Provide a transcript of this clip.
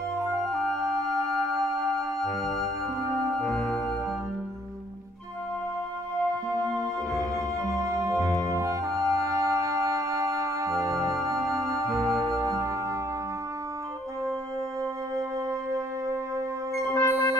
(no speech)